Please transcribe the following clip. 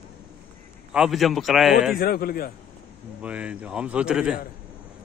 अब जंप कराया है। तीसरा खुल गया। हम सोच रहे थे।